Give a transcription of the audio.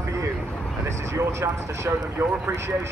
For you, and this is your chance to show them your appreciation.